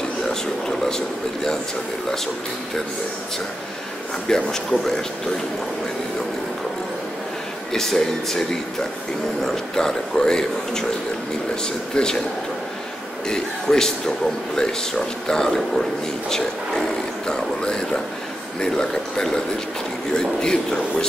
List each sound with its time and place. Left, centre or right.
0.3 s a man's voice: centre
4.3 s a man's voice: centre
7.7 s a man's voice: centre
13.3 s a man's voice: centre